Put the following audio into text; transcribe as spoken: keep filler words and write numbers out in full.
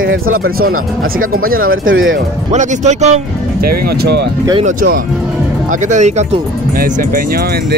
Ejerce la persona. Así que acompáñenme a ver este video. Bueno, aquí estoy con Kevin Ochoa. Kevin Ochoa. ¿A qué te dedicas tú? Me desempeño.